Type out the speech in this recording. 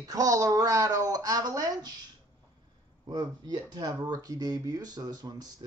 Colorado Avalanche, who have yet to have a rookie debut, so this one's still.